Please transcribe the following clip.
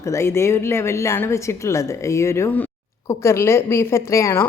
ഇതേ ഒരു ലെവലിലാണ് വെച്ചിട്ടുള്ളത്. ഈ ഒരു കുക്കറിൽ ബീഫ് എത്രയാണോ.